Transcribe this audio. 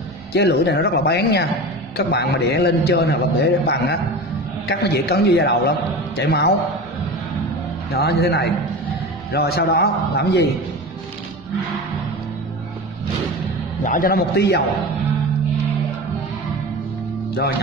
Chứ lưỡi này nó rất là bén nha. Các bạn mà để lên trên hoặc là để bằng á, cắt nó dễ cấn vô da đầu lắm, chảy máu. Đó, như thế này. Rồi sau đó làm gì? Nhỏ cho nó một tí dầu. Rồi.